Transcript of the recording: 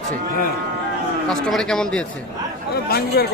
হ্যাঁ। কাস্টমারে কেমন দিয়েছে?